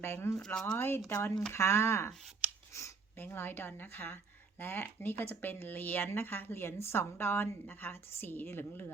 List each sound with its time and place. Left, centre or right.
0.0 s speech: left
0.3 s speech: centre
0.8 s speech: left
1.0 s speech: left
3.2 s speech: left